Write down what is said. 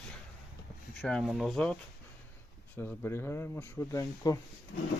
Включаємо назад. Все зберігаємо швиденько.